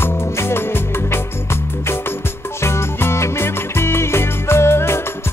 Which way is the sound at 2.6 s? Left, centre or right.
Left.